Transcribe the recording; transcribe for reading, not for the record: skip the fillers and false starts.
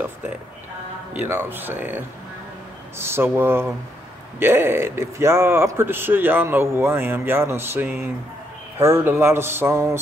That. You know what I'm saying? So, yeah, if y'all, I'm pretty sure y'all know who I am. Y'all done seen, heard a lot of songs.